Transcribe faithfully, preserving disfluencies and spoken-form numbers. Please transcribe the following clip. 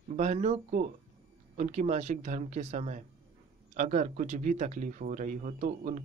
बहनों को उनकी मासिक धर्म के समय अगर कुछ भी तकलीफ़ हो रही हो तो उन।